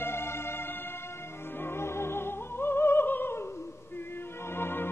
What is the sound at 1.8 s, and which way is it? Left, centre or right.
Opera, left.